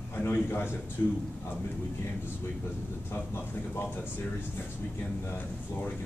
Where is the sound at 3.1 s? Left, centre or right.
Left.